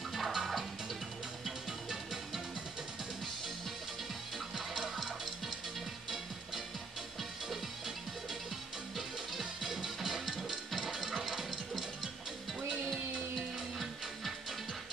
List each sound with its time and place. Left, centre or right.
0.1 s music: centre
4.6 s music: centre
7.4 s music: centre